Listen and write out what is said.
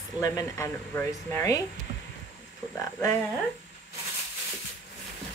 Lemon and rosemary. Let's put that there.